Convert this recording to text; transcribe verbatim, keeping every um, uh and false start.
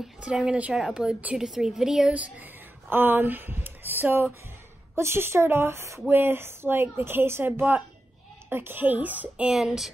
Today I'm gonna try to upload two to three videos. Um, so let's just start off with like the case. I bought a case and